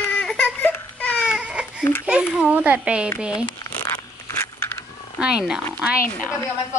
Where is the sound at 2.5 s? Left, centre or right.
Right.